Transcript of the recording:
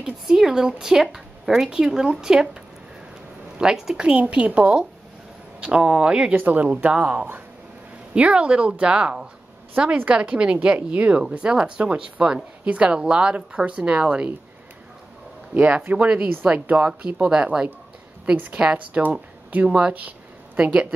You can see your little tip. Very cute little tip. Likes to clean people. Oh, you're just a little doll. You're a little doll. Somebody's got to come in and get you, because they'll have so much fun. He's got a lot of personality. Yeah, if you're one of these like dog people that like thinks cats don't do much, then get